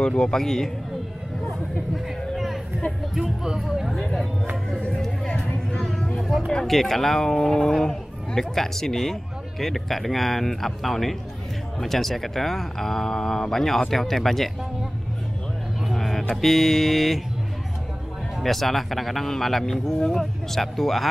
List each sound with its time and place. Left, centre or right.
0.0 s a man's voice: centre
2.3 s a sound: centre
3.2 s speech: centre
5.3 s music: left
6.1 s a sound: centre
6.5 s speech: centre
15.8 s speech: centre
18.4 s speech: centre